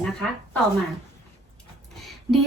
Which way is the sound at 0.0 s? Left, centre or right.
Centre.